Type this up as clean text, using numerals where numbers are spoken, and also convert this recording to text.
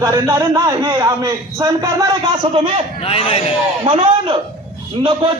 करणार नाही आम्ही. सहन करणार आहे का असं तुम्ही? नाही नाही नाही. म्हणून नको.